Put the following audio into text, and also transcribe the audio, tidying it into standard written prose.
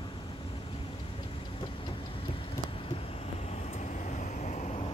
(no speech)